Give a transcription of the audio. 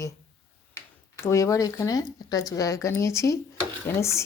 তো এবার এখানে একটা জায়গা নিয়েছি, এখানে।